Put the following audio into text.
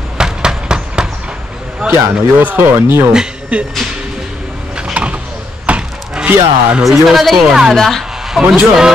Piano, io sogno. Piano, io sogno. Buongiorno.